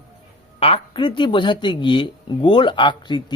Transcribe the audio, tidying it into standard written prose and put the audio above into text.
আকৃতি বোঝাতে গিয়ে গোল আকৃতি।